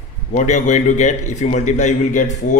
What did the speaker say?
What you are going to get, if you multiply, you will get 4.